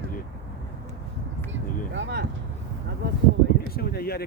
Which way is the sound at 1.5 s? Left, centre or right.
Right.